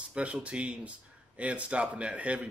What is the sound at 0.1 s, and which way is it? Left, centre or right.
Speech, right.